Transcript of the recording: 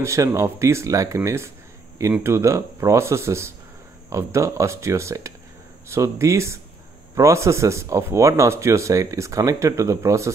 Of these lacunae into the processes of the osteocyte. So these processes of one osteocyte is connected to the process.